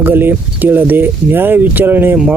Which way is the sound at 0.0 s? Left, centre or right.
Right.